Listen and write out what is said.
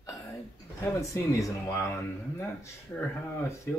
I haven't seen these in a while, and I'm not sure how I feel.